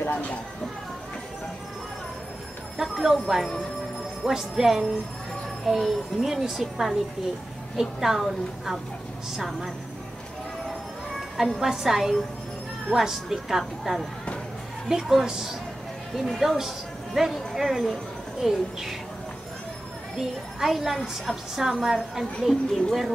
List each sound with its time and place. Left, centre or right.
0.0 s a sound: left
2.8 s a woman's voice: centre
4.2 s music: centre
5.7 s a woman's voice: centre
11.6 s music: centre
12.9 s a woman's voice: centre
14.9 s music: centre
16.2 s a woman's voice: centre
20.2 s a woman's voice: centre